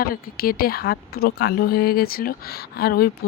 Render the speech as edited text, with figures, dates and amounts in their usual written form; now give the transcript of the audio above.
আর কেটে হাত পুরো কালো হয়ে গেছিলো। আর ওই।